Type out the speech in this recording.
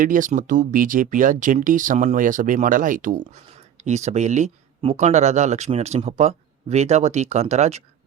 JDS ಮತ್ತು ಬಿಜೆಪಿಯ ಜಂಟಿ ಸಮನ್ವಯ ಸಭೆ ಮಾಡಲಾಯಿತು. ಈ ಸಭೆಯಲ್ಲಿ ಮುಖಂಡರಾದ ಲಕ್ಷ್ಮೀ ನರಸಿಂಹಪ್ಪ, ವೇದಾವತಿ ಕಾಂತರಾಜ್.